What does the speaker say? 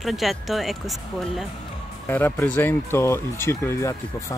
Progetto EcoSchool. Rappresento il circolo didattico